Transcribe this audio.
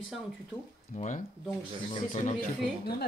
Ça en tuto. Ouais. Donc c'est ce que j'ai fait.